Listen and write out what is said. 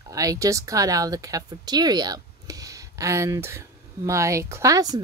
I just got out of the cafeteria, and my classmate.